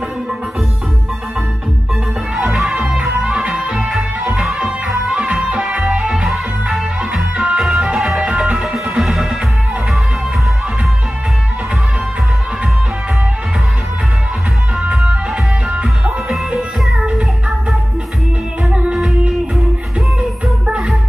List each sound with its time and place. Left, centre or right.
2.3 s music: centre
14.8 s music: right
18.7 s music: centre